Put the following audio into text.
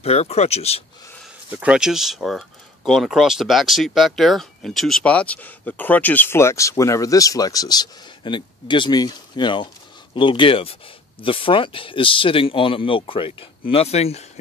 Pair of crutches. The crutches are going across the back seat back there in two spots. The crutches flex whenever this flexes, and it gives me, you know, a little give. The front is sitting on a milk crate. Nothing.